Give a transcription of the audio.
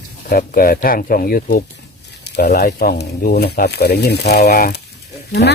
ครับก็ทางช่อง YouTube ก็หลายช่องอยู่นะครับ ก็ได้ยินข่าวว่า